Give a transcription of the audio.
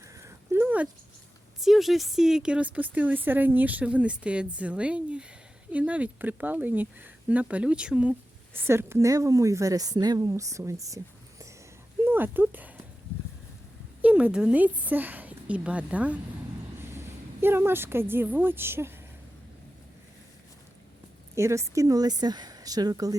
Ну, а ті вже всі, які розпустилися раніше, вони стоять зелені і навіть припалені на палючому серпневому і вересневому сонці. Ну, а тут і медуниця, і бадан, і ромашка дівоча, і розкинулася широко.